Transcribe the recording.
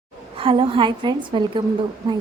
Hello hi friends, welcome to my